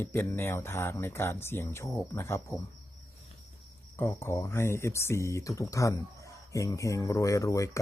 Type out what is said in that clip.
เป็นแนวทางในการเสี่ยงโชคนะครับผม ก็ขอให้ FC ทุกๆท่านเฮงเฮงรวยรวย